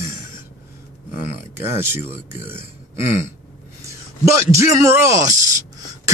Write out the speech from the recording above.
Oh my God, she look good. But Jim Ross.